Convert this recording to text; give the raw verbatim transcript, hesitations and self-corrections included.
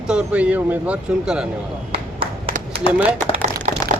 तौर पर ये उम्मीदवार चुनकर आने वाला है। इसलिए मैं।